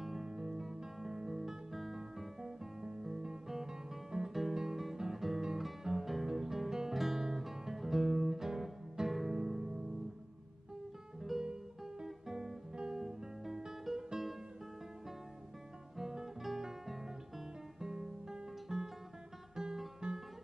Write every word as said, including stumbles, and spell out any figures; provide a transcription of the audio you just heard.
(no speech)